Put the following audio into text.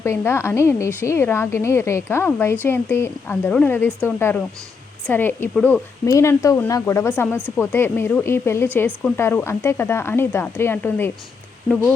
అయిపోయిందా అని నిషి, రాగిణి, రేఖ, వైజయంతి అందరూ నిలదీస్తూ ఉంటారు. సరే ఇప్పుడు మీనన్తో ఉన్న గొడవ సమస్య పోతే మీరు ఈ పెళ్లి చేసుకుంటారు అంతే కదా అని దాత్రి అంటుంది. నువ్వు.